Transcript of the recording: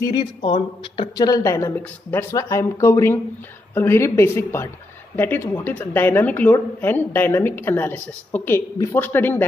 Series on structural dynamics. That's why I am covering a very basic part, that is what is dynamic load and dynamic analysis. Okay, before studying that,